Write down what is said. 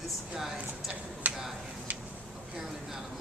This guy is a technical guy and apparently not a